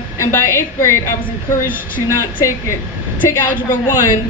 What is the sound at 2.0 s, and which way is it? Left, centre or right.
Speech, left.